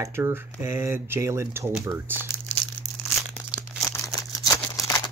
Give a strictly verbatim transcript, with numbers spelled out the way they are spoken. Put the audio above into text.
And Jalen Tolbert.